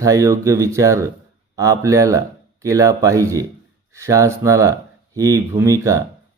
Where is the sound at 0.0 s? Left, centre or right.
Centre.